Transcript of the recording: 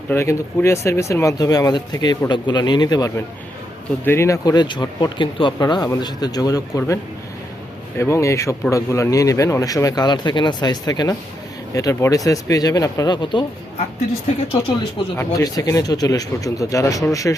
আপনারা কিন্তু কুরিয়ার সার্ভিসের মাধ্যমে আমাদের থেকে এই প্রোডাক্টগুলো নিয়ে নিতে পারবেন। তো দেরি না করে ঝটপট কিন্তু আপনারা আমাদের সাথে যোগাযোগ করবেন এবং এই সব প্রোডাক্টগুলো নিয়ে নেবেন। অনেক সময় কালার থাকে না, সাইজ থাকে না। এটার বডি সাইজ পেয়ে যাবেন আপনারা কত? 38 থেকে 44 পর্যন্ত। 38 থেকে নিয়ে 44 পর্যন্ত। যারা সরাসরি